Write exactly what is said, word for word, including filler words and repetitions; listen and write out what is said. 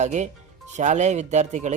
ಶಾಲೆಯ ವಿದ್ಯಾರ್ಥಿಗಳಿಗೆ.